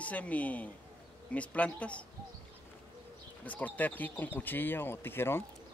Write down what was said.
Hice mis plantas, les corté aquí con cuchilla o tijerón.